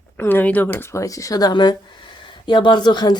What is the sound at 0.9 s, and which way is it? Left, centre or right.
Speech, left.